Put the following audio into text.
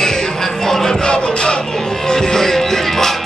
On another level. You can't be my